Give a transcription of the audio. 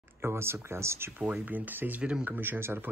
Yo, what's up guys, it's your boy AB. In today's video, I'm going to be showing you how to play.